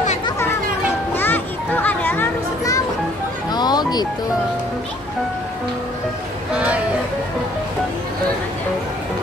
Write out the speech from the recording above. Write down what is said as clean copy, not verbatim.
Mata sama mulutnya itu adalah rusuk laut. Oh gitu. Oh iya.